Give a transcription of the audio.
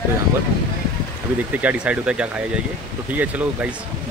तो यहाँ पर अभी देखते क्या डिसाइड होता है, क्या खाया जाएगी। तो ठीक है, चलो गाइस।